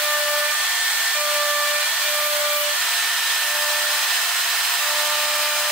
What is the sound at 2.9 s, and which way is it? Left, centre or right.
Hair dryer, centre.